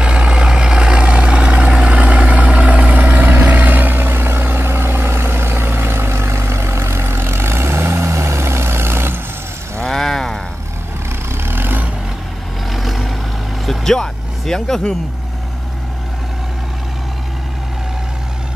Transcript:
สุดยอด เสียงกระหึ่ม